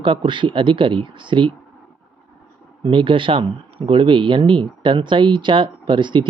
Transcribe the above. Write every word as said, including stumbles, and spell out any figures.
कृषी अधिकारी श्री मेघश्याम गोळवे यांनी टंचाईच्या परिस्थिती.